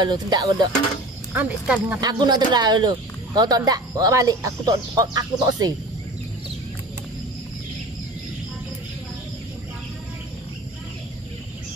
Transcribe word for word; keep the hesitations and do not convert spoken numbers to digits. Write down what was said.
Dulu sedap ke tak? Ambil sekali dengan Aku nak try dulu. Kalau tak dak, bawa balik. Aku tak aku tak si.